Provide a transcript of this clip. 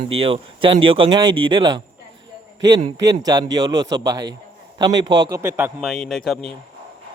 เดียว จานเดียวก็ง่ายดีได้อล่ะ เพี้ยนจานเดียวโลดสบาย ถ้าไม่พอก็ไปตักใหม่นะครับนี่